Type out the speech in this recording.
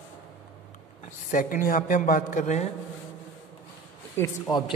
Second यहाँ पे हम बात कर रहे हैं इट्स।